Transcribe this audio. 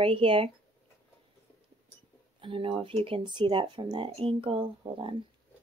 Right here. I don't know if you can see that from that angle. Hold on.